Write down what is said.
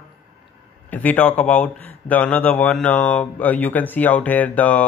If we talk about the another one, you can see out here the